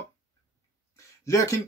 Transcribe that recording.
لكن.